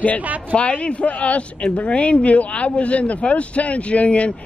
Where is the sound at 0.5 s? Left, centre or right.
Left.